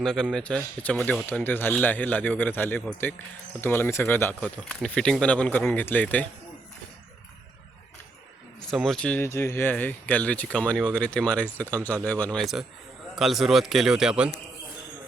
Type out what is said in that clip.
करण्याच्या ह्याच्यामध्ये होतं आणि ते झालेलं आहे. लादी वगैरे झाले बहुतेक. तर तुम्हाला मी सगळं दाखवतो आणि फिटिंग पण आपण करून घेतलं इथे. समोरची जी हे आहे गॅलरीची कमानी वगैरे, ते मारायचं काम चालू आहे बनवायचं. काल सुरुवात केली होती आपण.